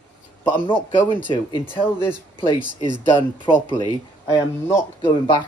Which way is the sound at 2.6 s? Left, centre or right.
Centre.